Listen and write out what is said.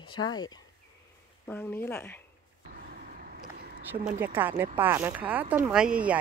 ใช่ มาทางนี้แหละ ชมบรรยากาศในป่านะคะ ต้นไม้ใหญ่ๆ